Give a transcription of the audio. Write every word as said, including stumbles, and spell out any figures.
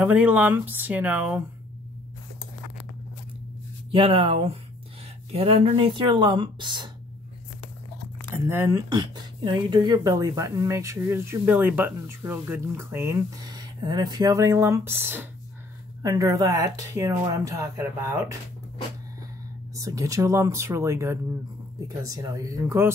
Have any lumps, you know, you know, get underneath your lumps. And then, you know, you do your belly button. Make sure your belly button's real good and clean. And then if you have any lumps under that, you know what I'm talking about. So get your lumps really good, and because, you know, you can grow